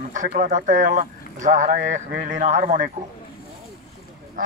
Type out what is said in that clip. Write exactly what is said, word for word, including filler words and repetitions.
Překladatel zahraje chvíli na harmoniku.